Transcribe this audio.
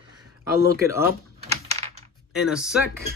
I'll look it up in a sec.